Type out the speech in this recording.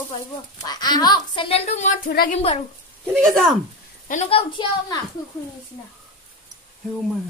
পাৰিব, আহক, চেণ্ডেলটো মই ধুই ৰাখিম বাৰু। কেনেকে যাম? এনেকুৱা উঠি আহক না, শুই শুই নিচিনা। হে মা।